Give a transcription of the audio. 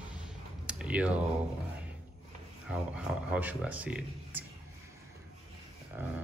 Yo, how should I say it?